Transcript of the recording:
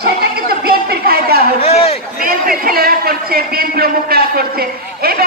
সেটা কিন্তু বিএনপির গায়ে দেওয়া হচ্ছে, বিএনপির ছেলেরা করছে, বিএনপির অমুকরা করছে। এই।